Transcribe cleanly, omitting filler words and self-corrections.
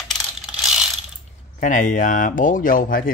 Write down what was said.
Cái này bố vô phải thêm.